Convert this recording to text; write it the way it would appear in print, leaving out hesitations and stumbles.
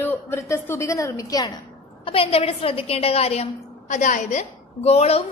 വൃത്തസ്തൂപിക നിർമ്മിക്കുകയാണ്. അപ്പൊ എന്താ ഇവിടെ ശ്രദ്ധിക്കേണ്ട കാര്യം? അതായത് ഗോളവും